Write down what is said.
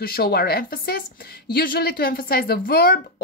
To show our emphasis, usually to emphasize the verb.